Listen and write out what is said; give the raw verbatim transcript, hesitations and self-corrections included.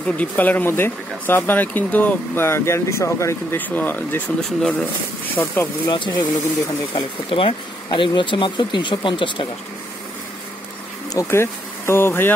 একটু ডিপ কালারের মধ্যে। তো আপনারা কিন্তু গ্যারান্টি সহকারে কিন্তু যে সুন্দর সুন্দর শর্ট টপগুলো আছে সেগুলো কিন্তু এখান থেকে কালেক্ট করতে পারেন। আর এগুলো হচ্ছে মাত্র তিনশো পঞ্চাশ টাকা। ওকে, তো ভাইয়া।